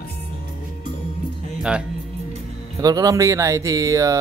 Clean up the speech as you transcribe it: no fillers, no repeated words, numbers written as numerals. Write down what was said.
Đây. Còn con âm ly này thì.